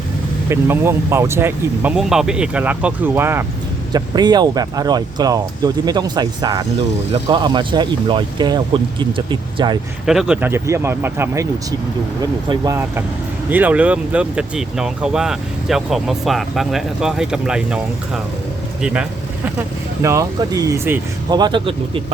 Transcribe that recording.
เป็นมะม่วงเบาแช่อิ่มมะม่วงเบาเป็นเอกลักษณ์ก็คือว่าจะเปรี้ยวแบบอร่อยกรอบ โดยที่ไม่ต้องใส่สารเลย แล้วก็เอามาแช่อิ่มลอยแก้ว คนกินจะติดใจ แล้วถ้าเกิดนะเดี๋ยวพี่เอามาทำให้หนูชิมดูแล้วหนูค่อยว่ากัน นี่เราเริ่มจะจีบน้องเขาว่าจะเอาของมาฝากบ้างแล้วแล้วก็ให้กำไรน้องเขาดีไหม เนาะก็ดีสิ เพราะว่าถ้าเกิดหนูติด